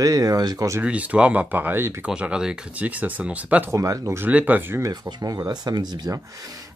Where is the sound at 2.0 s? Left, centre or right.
Centre.